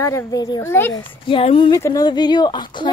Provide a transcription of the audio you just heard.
Another video for this. Yeah, and we make another video. I'll climb.